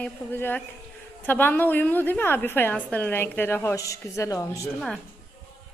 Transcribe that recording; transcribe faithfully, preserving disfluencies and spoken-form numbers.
Yapılacak. Tabanla uyumlu değil mi abi fayansların renkleri hoş, güzel olmuş değil mi?